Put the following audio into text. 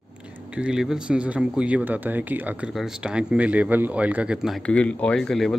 क्योंकि level sensor हमको ये बताता है कि आखिरकार इस टैंक में लेवल ऑयल का कितना है, क्योंकि ऑयल का लेवल।